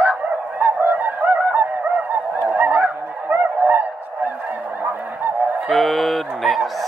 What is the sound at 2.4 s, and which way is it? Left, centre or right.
Honk, right.